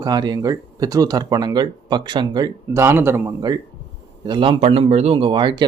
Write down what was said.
காரியங்கள், பித்ரு தர்ப்பணங்கள், பக்ஷங்கள், தான தர்மங்கள் இதெல்லாம் பண்ணும் பொழுது உங்கள் வாழ்க்கை.